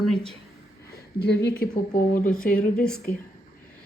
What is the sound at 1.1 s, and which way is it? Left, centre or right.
Speech, left.